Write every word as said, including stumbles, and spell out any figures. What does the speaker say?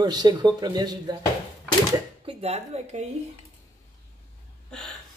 Chegou pra me ajudar. Cuidado, vai cair.